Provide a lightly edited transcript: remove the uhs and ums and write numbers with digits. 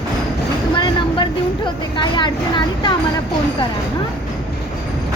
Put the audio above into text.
मी तुम्हाला नंबर देऊन ठेवते, काही अडचण आली तर आम्हाला फोन करा. हां.